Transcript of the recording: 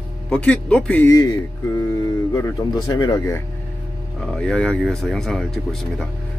버킷 높이 그거를 좀 더 세밀하게 이야기하기 위해서 영상을 찍고 있습니다.